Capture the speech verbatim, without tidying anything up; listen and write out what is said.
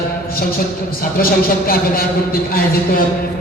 সংসদ ছাত্র সংসদ কাফেলা কর্তৃক আয়োজিত।